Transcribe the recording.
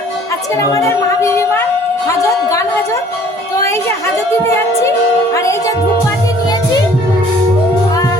আজকের আমাদের মা বিবিমার হাজত, গান হাজত। তো এই যে হাজত দিতে যাচ্ছি, আর এই যে ধূপবাতি নিয়েছি। আর